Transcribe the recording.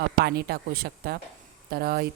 पाणी टाकू शकता. तर.